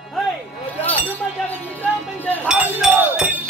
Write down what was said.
ஏய், பிரம்மதேவன்.